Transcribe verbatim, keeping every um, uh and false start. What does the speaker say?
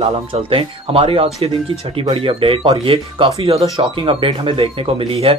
फिलहाल हम चलते हैं हमारे आज के दिन की छठी बड़ी अपडेट, और ये काफी ज्यादा शॉकिंग अपडेट हमें देखने को मिली है।